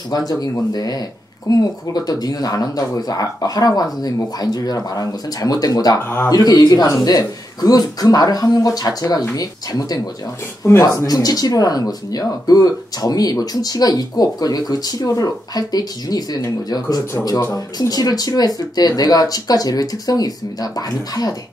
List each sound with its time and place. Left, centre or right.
0.3 s speech: left
6.0 s speech: left
6.3 s speech: left
10.6 s speech: left
11.1 s speech: left